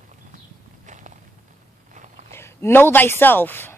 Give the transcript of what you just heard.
Know thyself.